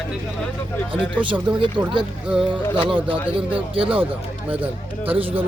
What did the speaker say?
आणि तो शब्द म्हणजे थोडक्यात झाला होता, त्याच्यानंतर केला होता मैदान, तरीसुद्धा.